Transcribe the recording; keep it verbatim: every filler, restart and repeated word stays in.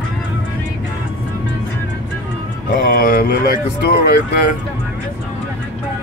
Oh, it look like the store right there.